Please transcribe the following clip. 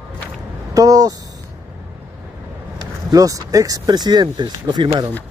Todos los expresidentes lo firmaron.